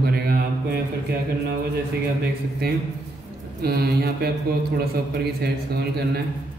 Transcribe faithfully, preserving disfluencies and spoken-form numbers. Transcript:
करेगा। आपको यहाँ पर क्या करना होगा, जैसे कि आप देख सकते हैं यहाँ पे आपको थोड़ा सा ऊपर की साइड स्क्रॉल करना है।